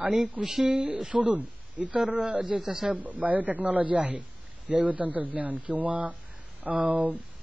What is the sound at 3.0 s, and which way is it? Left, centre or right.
Speech, right.